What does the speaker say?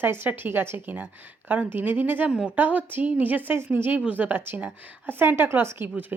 সাইজটা ঠিক আছে কিনা, কারণ দিনে দিনে যা মোটা হচ্ছি নিজের সাইজ নিজেই বুঝতে পারছি না, আর সান্টা ক্লজ কী বুঝবে।